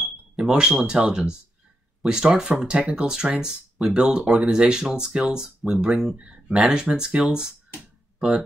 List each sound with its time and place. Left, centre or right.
0.4 s speech: centre